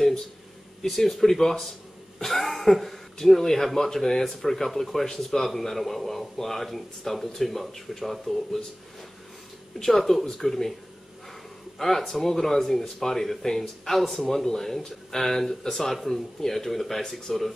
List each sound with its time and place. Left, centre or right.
0.8 s a man's voice: centre
2.1 s cough: centre
2.7 s a man's voice: centre
5.0 s speech: left
5.5 s a man's voice: centre
9.8 s a man's voice: centre
12.3 s a man's voice: centre